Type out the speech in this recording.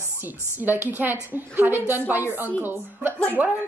Seats. Like, you can't have it done by your uncle. Like, what I'm